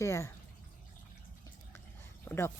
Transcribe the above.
ดอก